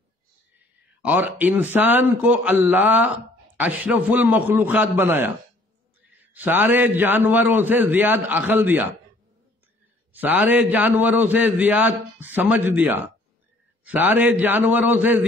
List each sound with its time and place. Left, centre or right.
1.0 s a man's voice: centre
10.1 s a man's voice: centre